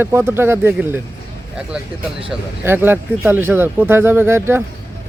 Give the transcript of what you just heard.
কত টাকা দিয়ে কিনলেন? 1,43,000। 1,43,000। কোথায় যাবে গাড়িটা?